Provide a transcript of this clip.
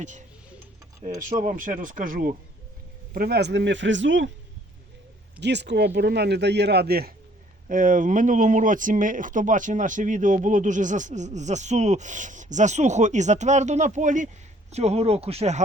Що вам ще розкажу? Привезли ми фрезу. Дискова борона не дає ради. В минулому році ми, хто бачив наше відео, було дуже засухо і затвердо на полі. Цього року ще